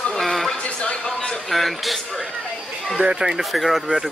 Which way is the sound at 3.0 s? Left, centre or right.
Right.